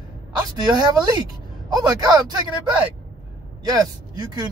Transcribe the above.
I still have a leak. Oh my God, I'm taking it back. Yes, you can.